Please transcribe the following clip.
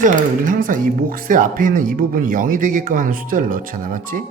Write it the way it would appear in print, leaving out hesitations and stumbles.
우리는 항상 이 몫의 앞에 있는 이 부분이 0이 되게끔 하는 숫자를 넣잖아, 맞지?